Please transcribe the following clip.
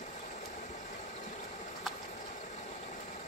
(no speech)